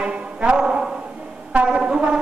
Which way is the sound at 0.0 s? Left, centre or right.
Right.